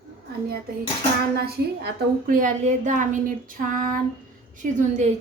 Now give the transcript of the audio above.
आणि आता ही छान अशी आता उकळी आली आहे, 10 मिनिट छान शिजून द्यायची.